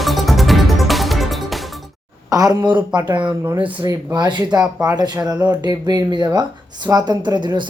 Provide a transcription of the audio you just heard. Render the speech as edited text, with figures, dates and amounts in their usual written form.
ఆర్మూరు పట్టణంలోని శ్రీ భాషిత పాఠశాలలో 78వ స్వాతంత్ర దినోత్సవ.